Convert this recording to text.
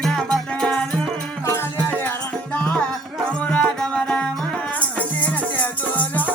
భర్త కాదు. రామ రాఘవ రామ. చేతులు.